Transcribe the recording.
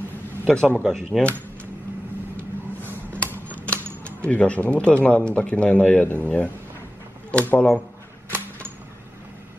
Tak samo gasić, nie? I zgaszę, no bo to jest taki na jeden, nie? Odpalam.